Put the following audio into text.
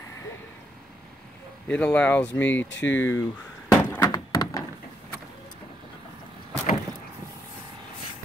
It allows me to